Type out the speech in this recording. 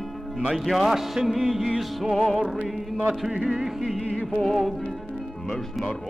На ясні зори, на тихі води, меж.